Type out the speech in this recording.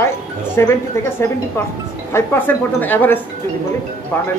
70 থেকে 75% পর্যন্ত অ্যাভারেজ যদি বলি বার্নের।